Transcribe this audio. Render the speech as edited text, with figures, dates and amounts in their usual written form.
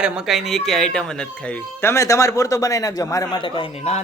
મકાઈની એકે આઈટમ નથી ખાવી. તમે તમારે પૂરતો બનાવી નાખજો, મારા માટે કઈ નહીં. ના.